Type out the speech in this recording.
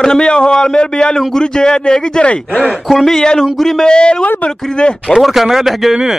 Warnamiya hoal meel biyaal hunguri jeeyaa dheegi jiray kulmi iyaan hunguri meel walba kride. War warkaa naga dhex gelinine.